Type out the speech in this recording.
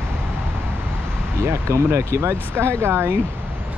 E a câmera aqui vai descarregar, hein?